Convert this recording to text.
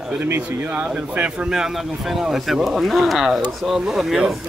Good to meet you. You know, I've been a fan for a minute. I'm not gonna fan out like that. Love, nah, it's all love, man.